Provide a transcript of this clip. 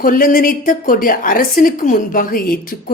கொல்ல நினைத்த கொடிய அரசனுக்கு முன்பாக.